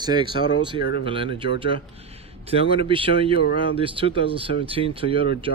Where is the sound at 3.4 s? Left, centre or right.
Left.